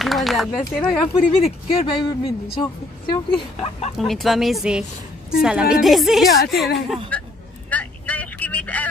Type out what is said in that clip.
Hozzád beszél, olyan furi, mindenki körbeül, mindig Zsófi, Zsófi. Mint valami izé, szellemidézés. Ja, tényleg. Na és ki mit?